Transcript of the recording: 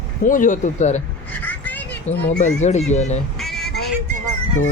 હું જોતું તારે? મોબાઈલ જડી ગયો ને.